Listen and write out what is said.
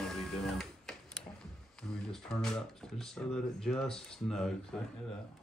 Be doing. And we just turn it up just so that it just snugs it.